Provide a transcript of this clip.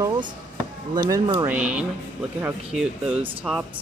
Lemon meringue. Look at how cute those tops.